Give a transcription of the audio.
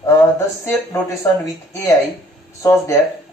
The set notation with ai such that.